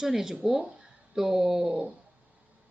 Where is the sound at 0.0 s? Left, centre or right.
Centre.